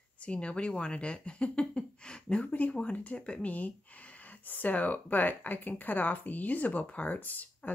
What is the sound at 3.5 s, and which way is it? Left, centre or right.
Speech, left.